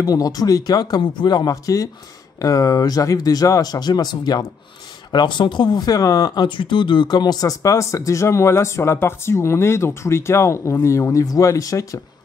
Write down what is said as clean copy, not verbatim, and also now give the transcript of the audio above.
Bon, dans tous les cas, comme vous pouvez le remarquer, j'arrive déjà à charger ma sauvegarde. Alors, sans trop vous faire un tuto de comment ça se passe, déjà moi là, sur la partie où on est, dans tous les cas, on est voué à l'échec.